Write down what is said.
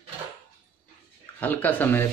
हल्का सा मैंने।